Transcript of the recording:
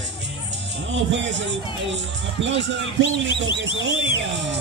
Vamos pues, el aplauso del público que se oiga.